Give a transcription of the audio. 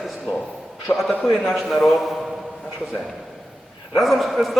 Зло, що атакує наш народ, нашу землю. Разом з Христом.